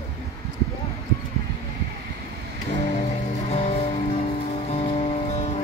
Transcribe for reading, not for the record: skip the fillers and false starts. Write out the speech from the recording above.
(no speech)